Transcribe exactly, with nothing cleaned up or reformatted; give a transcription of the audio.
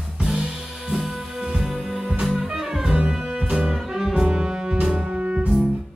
(no speech)